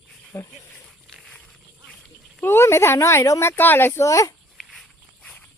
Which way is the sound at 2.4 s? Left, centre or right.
Left.